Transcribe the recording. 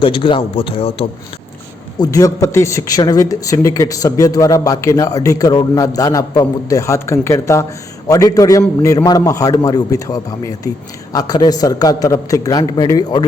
ગજગ્રાહ ઊભો થયો હતો. ઉદ્યોગપતિ, શિક્ષણવિદ, સિન્ડિકેટ સભ્ય દ્વારા બાકીના 2.5 કરોડના દાન આપવા મુદ્દે હાથ ખંખેરતા ઓડિટોરિયમ નિર્માણમાં હાડમારી ઊભી થવા પામી હતી. આખરે સરકાર તરફથી ગ્રાન્ટ મેળવી.